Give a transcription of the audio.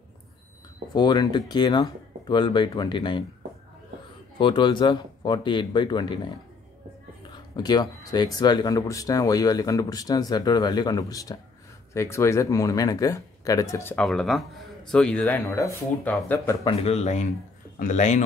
4 into கேனா 12 by 29. 4 12s are 48 by 29. ஓகேவா? So X value கண்டுபிடிச்சிட்டேன், Y value கண்டுபிடிச்சிட்டேன், ஜெட்டோட value கண்டுபிடிச்சிட்டேன். So X Y jet மூணுமே எனக்கு கிடச்சிருச்சு, அவ்வளோதான். ஸோ இதுதான் என்னோட foot of the perpendicular line. அந்த லைன்.